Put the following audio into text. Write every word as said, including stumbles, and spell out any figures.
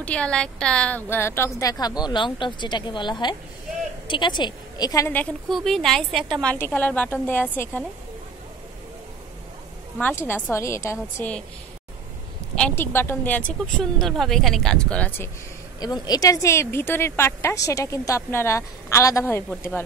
গুটিওয়ালা একটা টপস দেখাবো, long tops যেটাকে বলা হয়, ঠিক আছে। এখানে দেখেন খুবই নাইস একটা multi colour button দেওয়া আছে এখানে, মাল্টি না সরি, এটা হচ্ছে অ্যান্টিক বাটন দেওয়া আছে, খুব সুন্দরভাবে এখানে কাজ করা আছে। এবং এটার যে ভিতরের পার্টটা সেটা কিন্তু আপনারা আলাদাভাবে পরতে পারবেন।